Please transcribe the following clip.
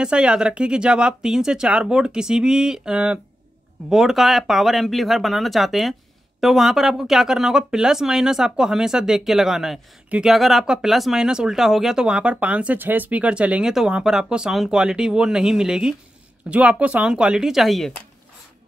हमेशा याद रखिए कि जब आप 3 से 4 बोर्ड किसी भी बोर्ड का पावर एम्पलीफायर बनाना चाहते हैं तो वहाँ पर आपको क्या करना होगा, प्लस माइनस आपको हमेशा देख के लगाना है, क्योंकि अगर आपका प्लस माइनस उल्टा हो गया तो वहाँ पर 5 से 6 स्पीकर चलेंगे, तो वहाँ पर आपको साउंड क्वालिटी वो नहीं मिलेगी जो आपको साउंड क्वालिटी चाहिए।